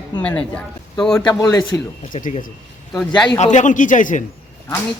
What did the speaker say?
Manager তো ওইটা বলেছিল। আচ্ছা, ঠিক আছে। তো যাই হোক, আপনি এখন কি চাইছেন? আমি।